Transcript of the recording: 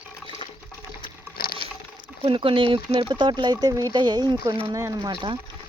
కొన్ని కొన్ని మిరప తోటలు అయితే వీటయ్యాయి, ఇంకొన్ని ఉన్నాయన్నమాట.